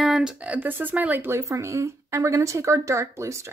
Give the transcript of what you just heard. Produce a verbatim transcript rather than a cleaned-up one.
And this is my light blue for me. And we're gonna take our dark blue strand.